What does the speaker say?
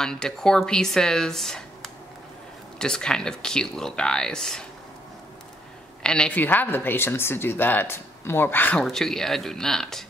Decor pieces, just kind of cute little guys. And if you have the patience to do that, more power to you. I do not.